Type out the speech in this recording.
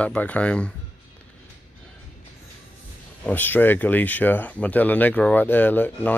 That back home. Estrella Galicia, Modelo Negra right there, look,